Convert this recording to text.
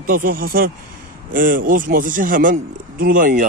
Sonra hasar oluşması için hemen durulayın.